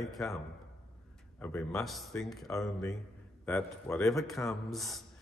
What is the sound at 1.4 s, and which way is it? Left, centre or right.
A man's voice, centre.